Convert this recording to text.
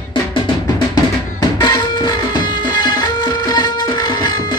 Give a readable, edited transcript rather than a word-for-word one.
(no speech)